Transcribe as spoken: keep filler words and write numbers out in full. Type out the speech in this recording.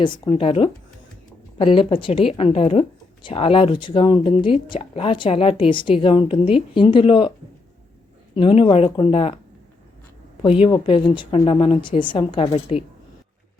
చేసుకుంటారు. పల్లె పచ్చడి అంటారు. చాలా రుచిగా ఉంటుంది, చాలా చాలా టేస్టీగా ఉంటుంది. ఇందులో నూనె వాడకుండా, పొయ్యి ఉపయోగించకుండా మనం చేసాం కాబట్టి.